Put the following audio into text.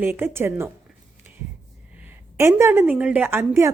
ചെന്നു. എന്താണ് നിങ്ങളുടെ അന്ത്യ